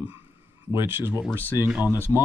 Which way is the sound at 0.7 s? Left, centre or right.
Right.